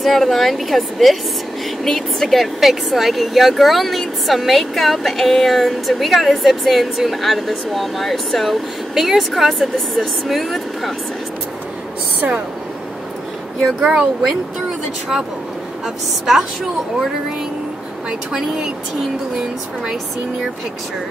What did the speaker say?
Out of line because this needs to get fixed. Like, your girl needs some makeup and we gotta zip zan zoom out of this Walmart. So fingers crossed that this is a smooth process. So your girl went through the trouble of special ordering my 2018 balloons for my senior picture.